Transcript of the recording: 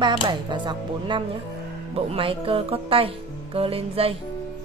37 và dọc 45 nhé. Bộ máy cơ có tay, cơ lên dây.